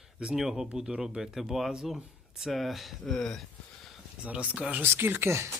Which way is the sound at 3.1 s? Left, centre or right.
Centre.